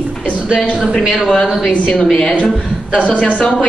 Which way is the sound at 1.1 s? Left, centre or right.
Centre.